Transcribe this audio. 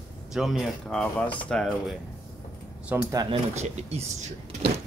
Jamaica have a style where sometimes they don't check the history.